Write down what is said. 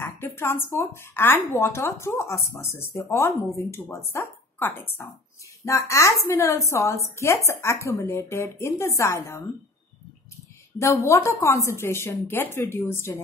Active transport, and water through osmosis. They're all moving towards the cortex now. Now, as mineral salts gets accumulated in the xylem, the water concentration gets reduced in